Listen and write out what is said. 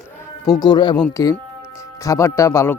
পুকুর এবং কি খাবারটা ভালো।